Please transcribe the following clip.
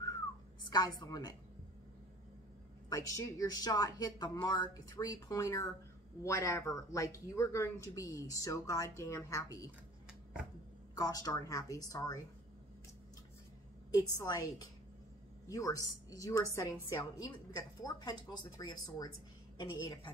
Sky's the limit. Like, shoot your shot, hit the mark, three-pointer, whatever. Like, you are going to be so goddamn happy. Gosh darn happy, sorry. It's like you are setting sail. Even we got the Four of Pentacles, the Three of Swords, and the Eight of Pentacles.